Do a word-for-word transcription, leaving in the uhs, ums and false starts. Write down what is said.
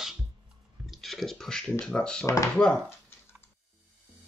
Just gets pushed into that side as well.